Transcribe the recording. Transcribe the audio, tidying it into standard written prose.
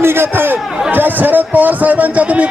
निघत आहे, ज्या शरद पवार साहेबांच्या तुम्ही.